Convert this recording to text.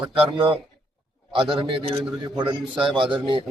सरकारनं आदरणीय देवेंद्रजी फडणवीस साहेब, आदरणीय.